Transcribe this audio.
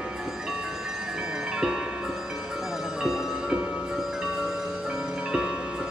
(no speech)